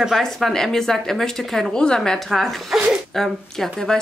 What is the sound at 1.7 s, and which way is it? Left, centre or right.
A woman's voice, centre.